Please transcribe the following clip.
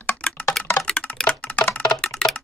(no speech)